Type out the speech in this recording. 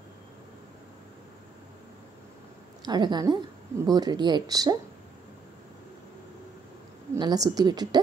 அழகான போர் ரெடி ஆயிடுச்சு. நல்லா சுற்றி விட்டுட்டு.